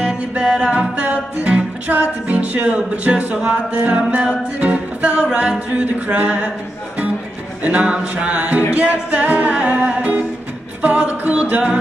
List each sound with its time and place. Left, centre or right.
0.0 s music: right
7.6 s music: right